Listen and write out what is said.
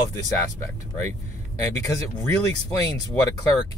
This aspect, right? And because it really explains what a cleric